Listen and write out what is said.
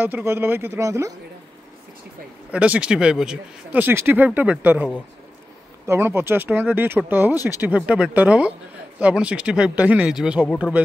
ଆଉଥରେ କହିଦେଲ ଭାଇ, କେତେ ଟଙ୍କା ଥିଲା? ଏଇଟା 65 ଅଛି। ତ 65ଟା ବେଟର୍ ହେବ। ତ ଆପଣ 50 ଟଙ୍କାଟା ଟିକେ ଛୋଟ ହେବ, 65ଟା ବେଟର୍ ହେବ। ତ ଆପଣ 65ଟା ହିଁ ନେଇଯିବେ, ସବୁଠାରୁ ବେଷ୍ଟ।